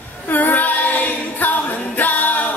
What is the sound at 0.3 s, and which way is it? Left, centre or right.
Female singing, left.